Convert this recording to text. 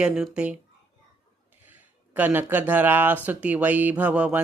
कनकधरा स्तुतिवैभव.